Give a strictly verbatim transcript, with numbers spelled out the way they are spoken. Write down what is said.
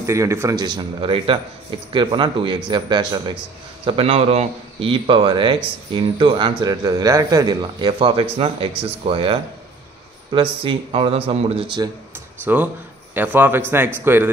தெரியும் டிஃப்ரென்சியேஷனில், ரைட்டா? X square பண்ணால் two x, f dash of x. So அப்போ என்ன வரும்? E power x into answer எடுத்து டேரெக்டாக எழுதிடலாம். F of எக்ஸ்னால் X square plus C. அவ்வளோதான், சம் முடிஞ்சிச்சு. So F of எக்ஸ்னால் X square. இது.